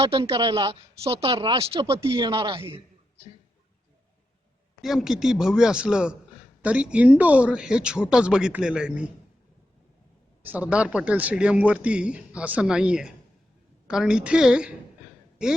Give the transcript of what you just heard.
उद्घाटन करायला स्वतः राष्ट्रपती येणार आहे. स्टेडियम किती भव्य असलं तरी इंडोर हे छोटंच बघितलेलं आहे मी. सरदार पटेल स्टेडियमवरती असं नाही आहे, कारण इथे.